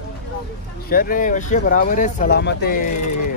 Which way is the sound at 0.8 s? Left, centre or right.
Left.